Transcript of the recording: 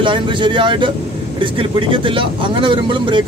Liner ശരിയായിട്ട് ഡിസ്കിൽ പിടിക്കത്തില്ല. അങ്ങനെ വരുമ്പോഴും ബ്രേക്ക്.